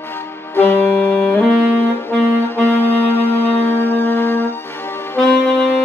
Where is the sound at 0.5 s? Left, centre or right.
Left.